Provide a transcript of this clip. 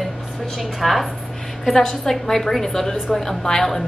Switching tasks, because that's just like my brain is literally just going a mile a